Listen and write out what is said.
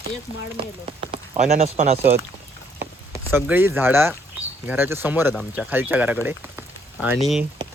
एक माड मेलो. अननस पण असत. सगळी झाडा घराच्या समोर आहेत आमच्या खालच्या घराकडे. आणि.